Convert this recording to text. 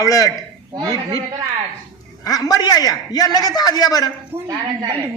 बावळट. मी हा बरं, या या या, लगेच आज या बरं. चालेल चालेल.